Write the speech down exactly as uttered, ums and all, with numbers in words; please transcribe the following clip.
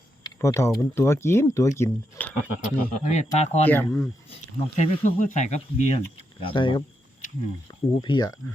พอเฒ่ามันตัวกินตัวกิน นี่ ประเภทปลาคอน แก้ม มองใส่ไปคือใส่กับเบียร์ ใส่กับ อืม อูเพีย